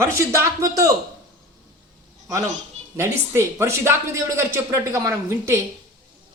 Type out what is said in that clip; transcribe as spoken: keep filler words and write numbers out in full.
పరిశుద్ధాత్మతో మనం నడిస్తే, పరిశుద్ధాత్మ దేవుడు గారు చెప్పినట్టుగా మనం వింటే.